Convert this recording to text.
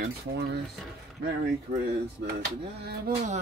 Transformers. Merry Christmas and have a